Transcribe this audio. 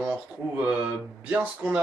On retrouve bien ce qu'on a.